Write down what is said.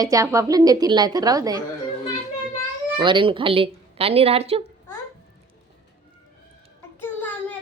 आपापलं नेतील, नाही तर राहू दे. वरीन खाली का नाही राहचू.